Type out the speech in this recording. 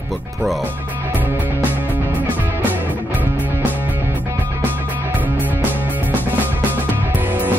MacBook Pro.